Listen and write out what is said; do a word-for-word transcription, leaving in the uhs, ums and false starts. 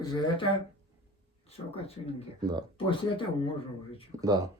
За это цокаться нельзя. Да. После этого можно уже чокаться. Да.